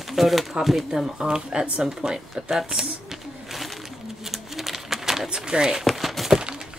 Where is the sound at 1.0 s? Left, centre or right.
Right.